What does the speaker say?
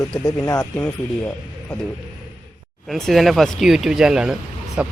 കൊടുത്തിട്ട് പിന്നെ ആർട്ടിമി ഫീഡ് ചെയ്യുക പതിവ്. ഫ്രണ്ട്സ്, ഇതെന്റെ ഫസ്റ്റ് യൂട്യൂബ് ചാനലാണ്.